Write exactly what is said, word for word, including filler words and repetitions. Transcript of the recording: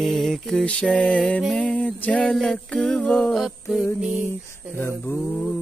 एक शय में झलक वो अपनी रबू।